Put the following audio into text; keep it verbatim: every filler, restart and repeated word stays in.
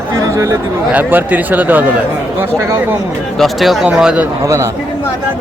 তিরিশ হলে দিব। একবার তিরিশ হলে দেওয়া যাবে। দশ টাকাও কম হবে। দশ টাকা কম হবে না।